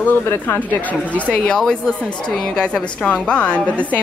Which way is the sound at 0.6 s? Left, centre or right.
Left.